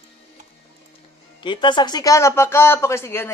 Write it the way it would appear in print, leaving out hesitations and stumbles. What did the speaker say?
Kita saksikan apakah Poco X3